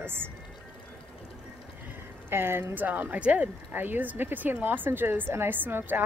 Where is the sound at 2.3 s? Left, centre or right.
Right.